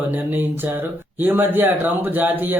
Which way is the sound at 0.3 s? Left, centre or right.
Right.